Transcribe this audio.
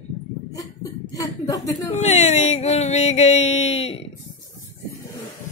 मेरी कुल्फी गई।